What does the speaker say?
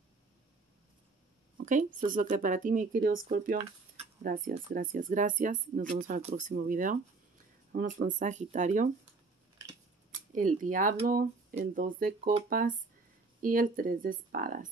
Ok, eso es lo que para ti, mi querido Scorpio. Gracias, gracias, gracias. Nos vemos para el próximo video. Vámonos con Sagitario. El Diablo, el 2 de copas y el 3 de espadas.